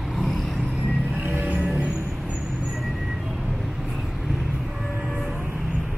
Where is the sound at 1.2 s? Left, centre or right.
Right.